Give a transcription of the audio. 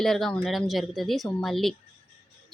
ఉండడం జరుగుతుంది. సో మళ్ళీ.